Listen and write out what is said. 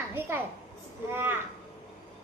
हे काय? हा.